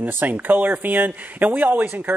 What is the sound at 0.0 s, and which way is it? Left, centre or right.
Speech, right.